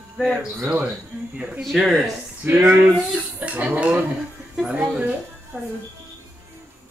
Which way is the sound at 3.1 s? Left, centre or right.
Right.